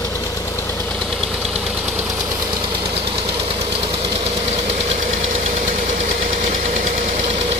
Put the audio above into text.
(no speech)